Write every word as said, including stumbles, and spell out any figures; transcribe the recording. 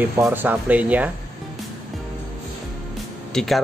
Power supply-nya. Di